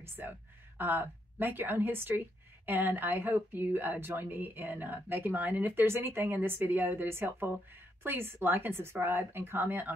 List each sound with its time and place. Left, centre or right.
0.0 s speech: right